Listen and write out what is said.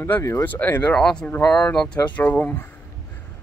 BMW, which, hey, they're awesome cars. I've test drove them.